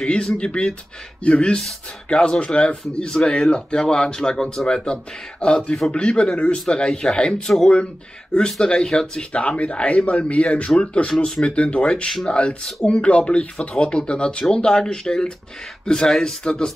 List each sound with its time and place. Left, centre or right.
0.0 s speech: centre
9.4 s speech: left